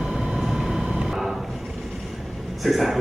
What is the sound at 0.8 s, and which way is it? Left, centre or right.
Vehicle, right.